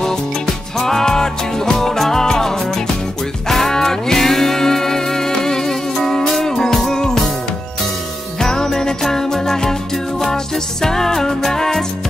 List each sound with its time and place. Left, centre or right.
0.7 s music: centre
8.4 s music: centre